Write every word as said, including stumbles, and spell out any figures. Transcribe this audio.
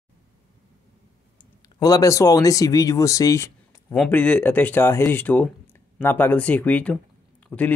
Olá pessoal, nesse vídeo vocês vão aprender a testar resistor na placa do circuito, utilizando